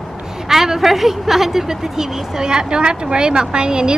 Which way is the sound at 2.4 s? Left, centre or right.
Right.